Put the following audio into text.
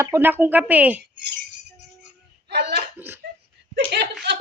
Tapon na akong kape. Hala.